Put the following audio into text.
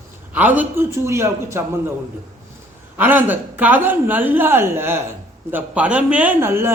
அதுக்கும் சூர்யாவுக்கும் சம்பந்தம் உண்டு. ஆனால் அந்த கதை நல்லா இல்லை, இந்த படமே நல்லா.